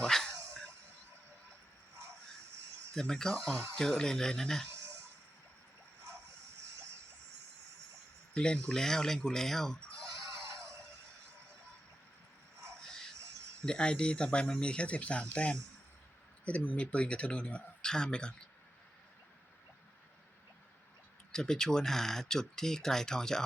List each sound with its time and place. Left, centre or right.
0.0 s dog: centre
2.9 s speech: centre
8.3 s speech: centre
10.4 s a sound: right
13.7 s speech: centre
21.3 s speech: centre